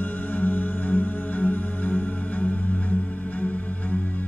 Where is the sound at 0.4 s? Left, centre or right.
Left.